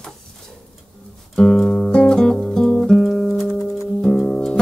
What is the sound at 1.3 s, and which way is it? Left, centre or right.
Music, centre.